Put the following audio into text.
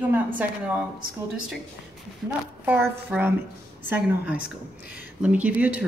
Eagle Mountain Saginaw School District, not far from Saginaw High School. Let me give you a tour.